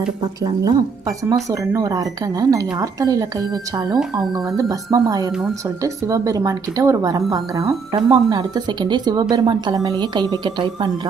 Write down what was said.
பார்க்கலாங்களா? பசுமாசுரன் ஒரு அரக்கங்க. நான் யார் தலையில கை வச்சாலும் அவங்க வந்து பஸ்மம் ஆயிரணும்னு சொல்லிட்டு சிவபெருமான் கிட்ட ஒரு வரம் வாங்குறான். வரம் வாங்கின அடுத்த செகண்டே சிவபெருமான் தலைமையிலேயே கை வைக்க ட்ரை பண்றான்.